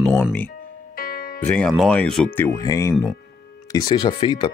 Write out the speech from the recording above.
Nome. Venha a nós o teu reino e seja feita a